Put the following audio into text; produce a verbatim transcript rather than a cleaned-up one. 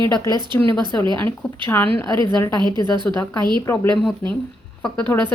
Ductless चिमणी बसवली आणि खूप छान रिझल्ट आहे तिचासुद्धा, काही प्रॉब्लेम होत नाही. फक्त थोडंसं.